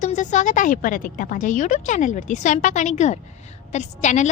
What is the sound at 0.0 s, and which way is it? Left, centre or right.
A woman's voice, left.